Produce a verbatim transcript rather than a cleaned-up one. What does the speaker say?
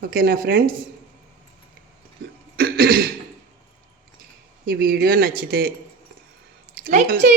ఓకేనా ఫ్రెండ్స్? ఈ వీడియో నచ్చితే లైక్.